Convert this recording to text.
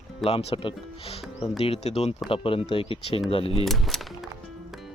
लांब सटक 1.5 ते 2 फुटापर्यंत एक एक शेंग झालेली आहे.